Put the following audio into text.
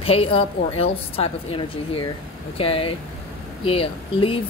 Pay up or else type of energy here, okay? Yeah, leave.